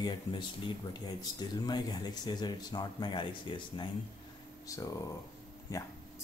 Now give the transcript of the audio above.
Get misled, but yeah, it's still my Galaxy S8, it's not my Galaxy S9. So yeah.